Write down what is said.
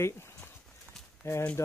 And